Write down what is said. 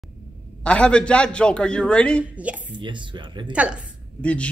I have a dad joke. Are you ready? Yes. Yes, we are ready. Tell us. Did